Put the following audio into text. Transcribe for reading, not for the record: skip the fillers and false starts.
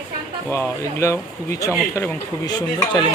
Wow, এগুলো খুবই চমৎকার এবং খুবই সুন্দর। চাইলে।